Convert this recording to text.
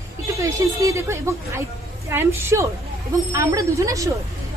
একটু পেশেন্স নিয়ে দেখো এবং I am sure, এবং আমরা দুজনে শিওর।